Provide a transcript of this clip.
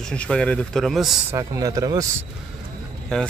Uchinchi paga reduktorimiz, akkumulyatorimiz.